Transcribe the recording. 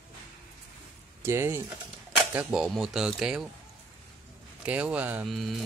Chế các bộ motor kéo.